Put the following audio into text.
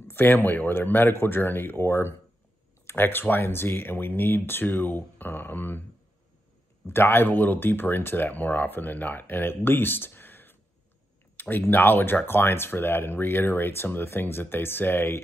family or their medical journey or X, Y, and Z. And we need to dive a little deeper into that more often than not, and at least acknowledge our clients for that and reiterate some of the things that they say.